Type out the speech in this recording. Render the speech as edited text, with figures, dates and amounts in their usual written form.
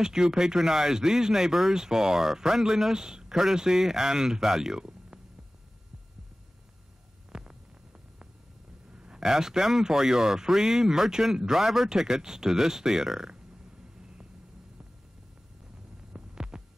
You patronize these neighbors for friendliness, courtesy, and value. Ask them for your free merchant driver tickets to this theater.